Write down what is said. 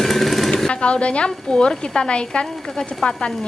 Nah, kalau udah nyampur, kita naikkan ke kecepatannya.